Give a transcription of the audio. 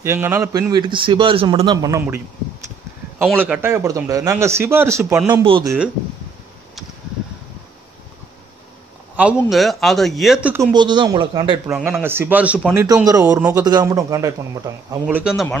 எங்களால் பெண் வீட்டுக்கு சிபாரிசு மட்டும்தான் பண்ண முடியும், அவங்கள கட்டாயப்படுத்த முடியாது. நாங்கள் சிபாரிசு பண்ணும்போது அவங்க அதை ஏற்றுக்கும் போது தான் உங்களை கான்டாக்ட் பண்ணுவாங்க. நாங்கள் சிபாரிசு பண்ணிட்டோங்கிற ஒரு நோக்கத்துக்காக மட்டும் கான்டாக்ட் பண்ண மாட்டாங்க. அவங்களுக்கு அந்த மன